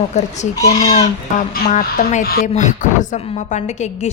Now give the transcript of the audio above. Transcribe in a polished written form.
ఒకరు చికెను. మా అత్తమ్మ అయితే మా కోసం మా పండుగ ఎగ్.